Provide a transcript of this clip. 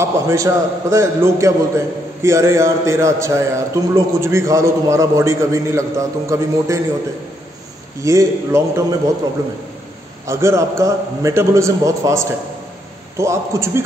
आप हमेशा, पता है लोग क्या बोलते हैं कि अरे यार तेरा अच्छा है यार, तुम लोग कुछ भी खा लो तुम्हारा बॉडी कभी नहीं लगता, तुम कभी मोटे नहीं होते। ये लॉन्ग टर्म में बहुत प्रॉब्लम है। अगर आपका मेटाबॉलिज्म बहुत फास्ट है तो आप कुछ भी।